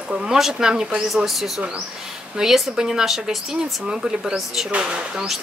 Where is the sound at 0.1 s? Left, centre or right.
Centre.